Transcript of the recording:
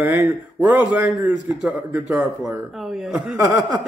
World's angriest guitar player. Oh, yeah.